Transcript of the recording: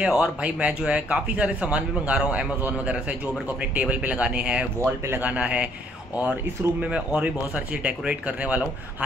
और भाई मैं जो है काफ़ी सारे सामान भी मंगा रहा हूँ अमेज़न वगैरह से, जो मेरे को अपने टेबल पे लगाने हैं, वॉल पे लगाना है। और इस रूम में मैं और भी बहुत सारी चीज़ें डेकोरेट करने वाला हूँ।